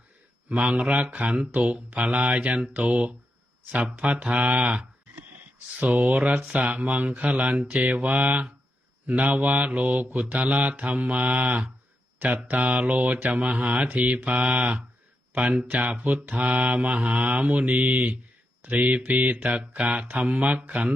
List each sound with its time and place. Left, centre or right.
0.4 s mantra: right